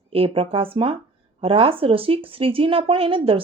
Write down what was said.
એ પ્રકાશમાં રાસ રસિક શ્રીજીના પણ એને દર્શન.